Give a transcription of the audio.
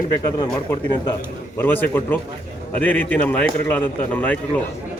ಬೇಕಾದ್ರೂ ನಾನು ಮಾಡ್ಕೊಡ್ತೀನಿ ಅಂತ ಭರವಸೆ ಕೊಟ್ಟರು. ಅದೇ ರೀತಿ ನಮ್ಮ ನಾಯಕರುಗಳಾದಂಥ ನಮ್ಮ ನಾಯಕರುಗಳು.